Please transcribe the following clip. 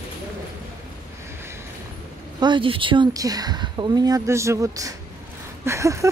Ой, девчонки, у меня даже вот...